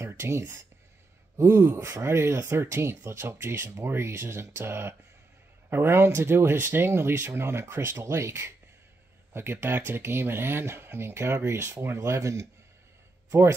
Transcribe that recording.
13th. Ooh, Friday the 13th. Let's hope Jason Voorhees isn't around to do his thing. At least we're not on Crystal Lake. I'll get back to the game at hand. I mean, Calgary is 4-11, 4th.